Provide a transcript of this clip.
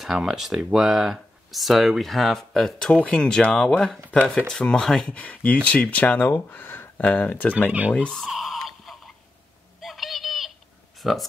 How much they were. So we have a talking Jawa, perfect for my YouTube channel. It does make noise. So that's